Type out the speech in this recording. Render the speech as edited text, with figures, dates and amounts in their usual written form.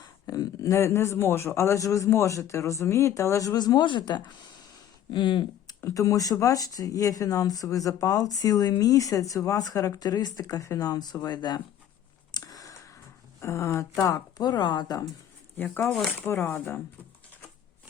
Не зможу. Але ж ви зможете, розумієте? Але ж ви зможете. Тому що, бачите, є фінансовий запал, цілий місяць у вас характеристика фінансова йде. Так, порада. Яка у вас порада?